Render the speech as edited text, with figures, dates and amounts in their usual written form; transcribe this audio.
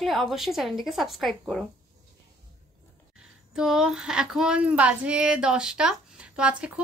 অবশ্যই চ্যানেলটিকে সাবস্ক্রাইব করো। তো এখন বাজে 10টা। তো আজকে খুব